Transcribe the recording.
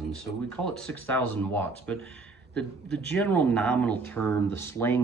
So we call it 6,000 watts, but the general nominal term, the slang